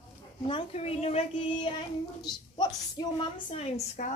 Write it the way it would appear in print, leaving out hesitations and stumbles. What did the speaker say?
Ngangkari Naregi, and what's your mum's name, Scar?